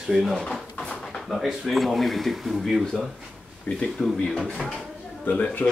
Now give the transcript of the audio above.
X-ray now. Now X-ray normally we take two views. Huh? We take two views. The lateral